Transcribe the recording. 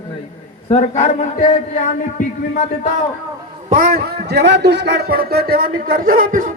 नाही. सरकार म्हणते की आम्ही पीक विमा देतो, पण जेव्हा दुष्काळ पडतोय तेव्हा आम्ही कर्जमाफी.